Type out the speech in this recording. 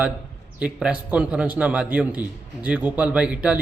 એક પ્રેસ કોન્ફરન્સના માધ્યમથી જે ગોપાલભાઈ ઇટાલિયા.